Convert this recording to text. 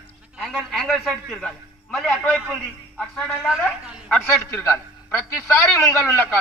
Angle side తిరగాలి. మళ్ళీ అటువైపు ఉంది, అటు సైడ్ వెళ్ళాలి, అటు సైడ్ తిరగాలి. ప్రతిసారి ముంగలున్న కాలు.